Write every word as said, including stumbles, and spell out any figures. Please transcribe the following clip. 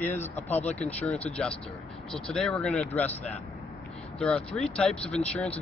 Is a public insurance adjuster? So today we're going to address that. There are three types of insurance.